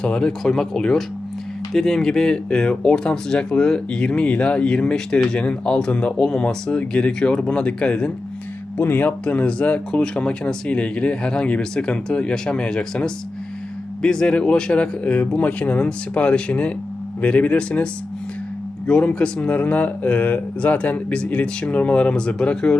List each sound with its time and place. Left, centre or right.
0.0 s speech: centre
8.8 s speech: left
18.9 s speech: centre